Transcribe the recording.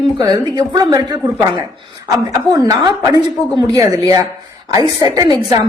திமுக இருந்து எவ்வளவு மிரட்டல் கொடுப்பாங்க. அப்போ நான் பணிஞ்சு போக முடியாது இல்லையா? I set an example.